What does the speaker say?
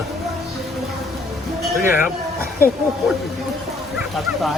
เป็นไงครับ ตัดสาย